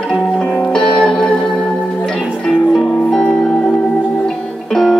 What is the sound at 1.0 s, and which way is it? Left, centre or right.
Music, centre.